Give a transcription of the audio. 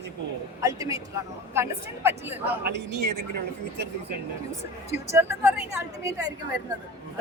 പോവോ? അൾട്ടിമേറ്റിലാണോ? കണ്ടസ്റ്റന്റ് പറ്റില്ലല്ലോ. അല്ല, ഇനി ഏതെങ്കിലും ഫ്യൂച്ചർ സീസണിൽ? ഫ്യൂച്ചറിൽ എന്ന് പറഞ്ഞു കഴിഞ്ഞാൽ അൾട്ടിമേറ്റ് ആയിരിക്കും വരുന്നത്.